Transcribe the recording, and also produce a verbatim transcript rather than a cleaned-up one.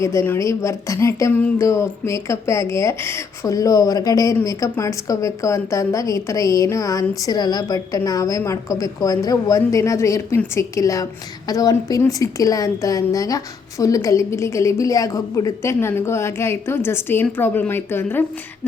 ಇದೆ ನೋಡಿ. ಭರತನಾಟ್ಯಮ್ದು ಮೇಕಪ್ಪೇ ಹಾಗೆ ಫುಲ್ಲು. ಹೊರಗಡೆ ಮೇಕಪ್ ಮಾಡಿಸ್ಕೋಬೇಕು ಅಂತ ಅಂದಾಗ ಈ ಥರ ಏನೂ ಅನಿಸಿರಲ್ಲ. ಬಟ್ ನಾವೇ ಮಾಡ್ಕೋಬೇಕು ಅಂದರೆ ಒಂದೇನಾದರೂ ಏರ್ ಪಿನ್ ಸಿಕ್ಕಿಲ್ಲ ಅಥವಾ ಒಂದು ಪಿನ್ ಸಿಕ್ಕಿಲ್ಲ ಅಂತ ಅಂದಾಗ ಫುಲ್ ಗಲಿಬಿಲಿ ಗಲಿಬಿಲಿ ಆಗಿ ಹೋಗಿಬಿಡುತ್ತೆ. ನನಗೂ ಹಾಗೆ ಆಯಿತು. ಜಸ್ಟ್ ಏನು ಪ್ರಾಬ್ಲಮ್ ಆಯಿತು ಅಂದರೆ.